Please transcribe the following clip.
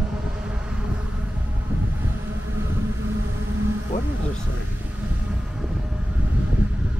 What is this thing?